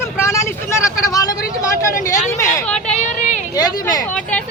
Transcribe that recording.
ప్రాణాలు ఇస్తున్నారు అక్కడ, వాళ్ళ గురించి మాట్లాడండి. ఏది మే? ఏది మే?